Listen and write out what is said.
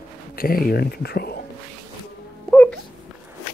Okay, you're in control. Whoops.